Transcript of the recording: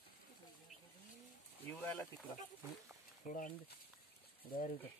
येऊ राहिला तिकडं. थोडा आणले डायरेक्ट.